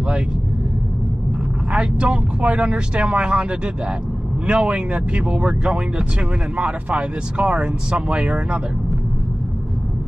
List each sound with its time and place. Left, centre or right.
1.7 s speech: right